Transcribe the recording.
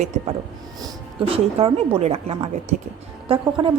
পেতে পারো। তো সেই কারণে বলে রাখলাম আগের থেকে। দেখো ওখানে।